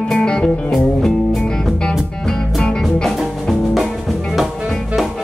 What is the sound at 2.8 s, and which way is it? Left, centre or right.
Music, centre.